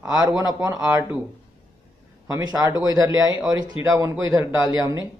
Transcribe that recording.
R1 upon R2, हम इस R2 को इधर ले आए और इस थीटा 1 को इधर डाल दिया हमने।